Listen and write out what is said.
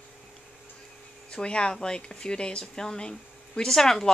So we have like a few days of filming. We just haven't